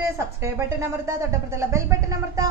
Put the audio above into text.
Subscribe button അമർത്തുക, തൊട്ടപ്പുറത്തുള്ള bell button അമർത്തുക.